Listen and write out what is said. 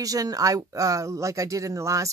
I like I did in the last